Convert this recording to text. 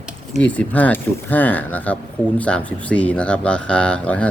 25.5 นะครับ คูณ 34 นะครับ ราคา